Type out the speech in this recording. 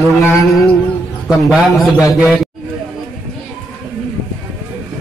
Kalungan kembang sebagai.